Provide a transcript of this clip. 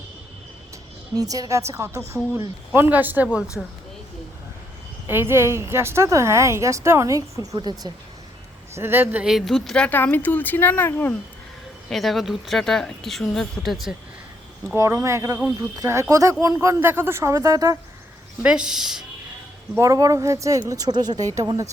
নিচের গাছে কত ফুল। কোন গাছটা বলছো? এই যে এই গাছটা তো, হ্যাঁ এই গাছটা অনেক ফুল ফুটেছে। এই ধুতরাটা আমি তুলছি না না এখন। এই দেখো ধুতরাটা কি সুন্দর ফুটেছে। গরমে একরকম ধুতরা। কোথায় কোন কোন দেখো তো, সবেদাটা বেশ বড় বড় হয়েছে, এগুলো ছোট ছোট। এইটা মনে হচ্ছে।